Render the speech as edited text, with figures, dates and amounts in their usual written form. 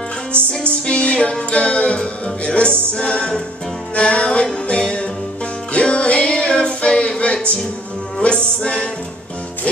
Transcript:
6 feet under, you listen now and then, you'll hear a favorite tune whistling.